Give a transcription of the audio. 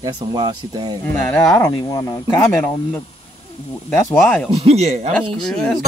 That's some wild shit to ask. Nah, I don't even want to comment on. That's wild. Yeah, I mean, shit.